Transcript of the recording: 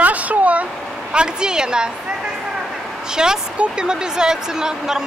Хорошо. А где она? С этой стороны. Сейчас купим обязательно. Нормально.